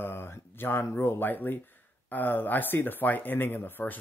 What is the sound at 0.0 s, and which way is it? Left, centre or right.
Speech, left.